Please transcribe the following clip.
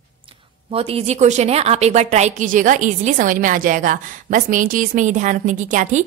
बहुत easy question है, आप एक बार ट्राई कीजिएगा, इजीली समझ में आ जाएगा। बस मेन चीज में ये ध्यान रखने की क्या थी।